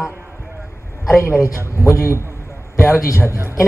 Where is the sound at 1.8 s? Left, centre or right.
Left.